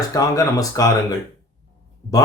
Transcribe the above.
அஷ்டாங்க நமஸ்காரங்கள்.